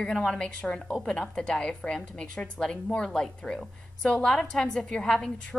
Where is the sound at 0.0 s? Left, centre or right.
Centre.